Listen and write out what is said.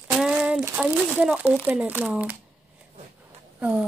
And I'm just gonna open it now.